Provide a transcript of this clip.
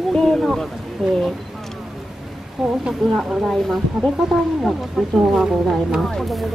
定の、法則がございます。食べ方にも特徴がございます。